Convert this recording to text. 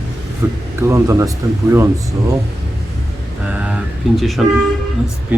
Wygląda następująco. 50